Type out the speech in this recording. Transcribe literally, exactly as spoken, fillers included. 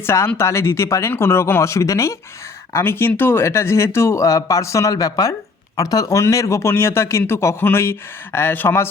চান তাহলে দিতে পারেন, কোনো রকম অসুবিধা নেই। আমি কিন্তু এটা যেহেতু পার্সোনাল ব্যাপার, অর্থাৎ অন্যের গোপনীয়তা কিন্তু কখনোই সমাজ।